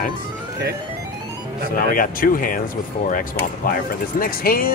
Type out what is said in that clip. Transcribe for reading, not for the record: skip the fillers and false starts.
Okay. So now we got two hands with 4x multiplier for this next hand.